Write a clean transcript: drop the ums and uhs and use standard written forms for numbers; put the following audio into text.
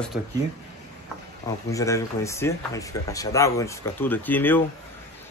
Estou aqui. Alguns já devem conhecer onde fica a caixa d'água, onde fica tudo aqui, meu.